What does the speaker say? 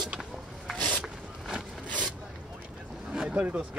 I thought it was.